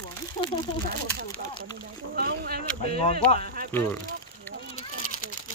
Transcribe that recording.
Bánh ngon quá. Ừ.